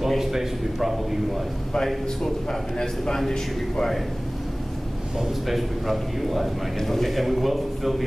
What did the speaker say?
All the space will be properly utilized. By the school department as the bond issue required. All the space will be properly utilized, Mike, and we will fulfill the